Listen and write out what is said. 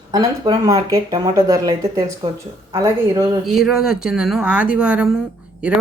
Anantapuram market tomato ధరలు అయితే తెలుసుకోవచ్చు. అలాగే ఈరోజు వచ్చిందను ఆదివారము.